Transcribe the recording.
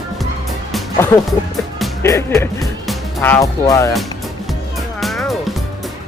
โอ้โห พาวครัวเลย พาว